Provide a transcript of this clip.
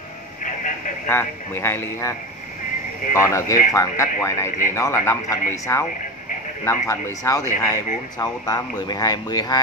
Ha, 12 ly ha. Còn ở cái khoảng cách ngoài này thì nó là 5/16. 5/16 thì 2, 4, 6, 8, 10, 12, 12.